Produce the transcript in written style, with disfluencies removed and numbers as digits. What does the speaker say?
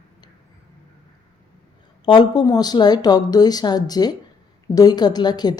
অল্প মশলায় টক দইয়ের সাহায্যে দই কাতলা খেতে।